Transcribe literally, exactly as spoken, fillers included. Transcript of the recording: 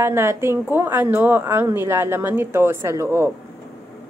Natin kung ano ang nilalaman nito sa loob.